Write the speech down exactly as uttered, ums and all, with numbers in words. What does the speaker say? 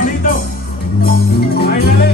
Bonito. Báilale.